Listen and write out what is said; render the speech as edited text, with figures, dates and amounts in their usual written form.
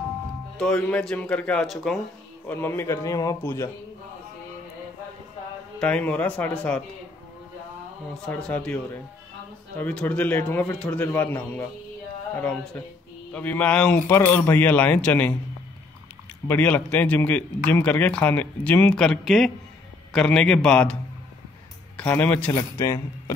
तो अभी मैं जिम करके आ चुका हूँ और मम्मी कर रही है वहाँ पूजा। टाइम हो रहा है 7:30, हाँ 7:30 ही हो रहे हैं। तो अभी थोड़ी देर लेट हूँगा, फिर थोड़ी देर बाद नहाऊँगा आराम से। तो अभी मैं आया हूँ ऊपर और भैया लाए चने, बढ़िया लगते हैं जिम करके करने के बाद खाने में अच्छे लगते हैं।